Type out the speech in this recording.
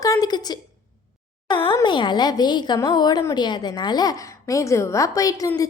உட்காந்துக்குச்சு. ஆமையால் வேகமாக ஓட முடியாதனால மெதுவாக போயிட்டு இருந்துச்சு.